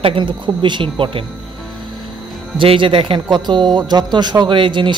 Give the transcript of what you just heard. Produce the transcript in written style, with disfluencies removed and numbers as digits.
কিন্তু খুব বেশি ইম্পর্টেন্ট। যে এই যে দেখেন কত যত্ন সহকারে এই জিনিস।